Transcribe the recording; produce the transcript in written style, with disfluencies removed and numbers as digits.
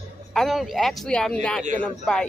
I don't actually, I'm not gonna buy.